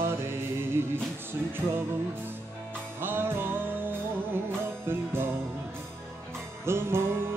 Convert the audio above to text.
Heartaches and troubles are all up and gone. The